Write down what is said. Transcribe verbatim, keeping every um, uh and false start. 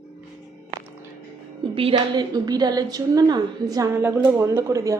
বিড়ালে বিড়ালের জন্য না জানালাগুলো বন্ধ করে দেওয়া।